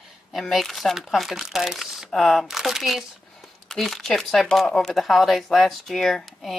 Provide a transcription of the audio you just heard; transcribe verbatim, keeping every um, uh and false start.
and make some pumpkin spice um, cookies. These chips I bought over the holidays last year, and